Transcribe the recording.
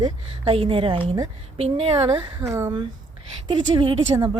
വൈകുന്നേരം ആയിന്ന്. പിന്നെയാണ് തിരിച്ച് വീട്ടിൽ ചെന്നപ്പോൾ.